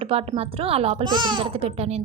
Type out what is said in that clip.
Part మాత్రం ఆ లోపల పెట్టిన తర్వాత పెట్టాను.